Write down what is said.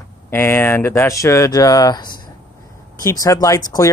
And that should keeps headlights clear.